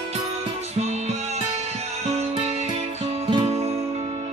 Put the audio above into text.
Terus membayangiku.